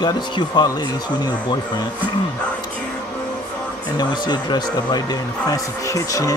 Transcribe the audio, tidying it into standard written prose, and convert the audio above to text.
Got this cute hot ladies who need a boyfriend. And then we see her dressed up right there in the fancy kitchen.